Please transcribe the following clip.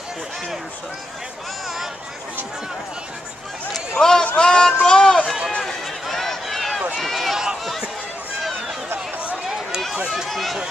14 or so. Block, line, block! 8 catches, 3.